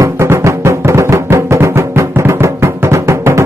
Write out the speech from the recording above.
(no speech)